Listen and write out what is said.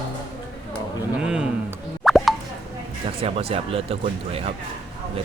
จักแซ่บบ่แซ่บเหลือแต่ก้นถ้วยครับเหลือ